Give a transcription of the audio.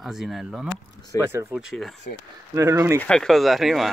Asinello, no? Sì. Questo è il fucile. Sì. È l'unica cosa rimasta.